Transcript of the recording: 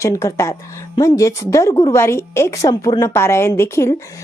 करतात. म्हणजेच दर गुरुवारी एक संपूर्ण पारायण देखील.